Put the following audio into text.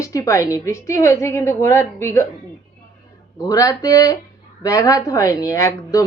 বৃষ্টি পাইনি, বৃষ্টি হয়েছে কিন্তু ঘোরাতে ব্যাঘাত হয়নি একদম।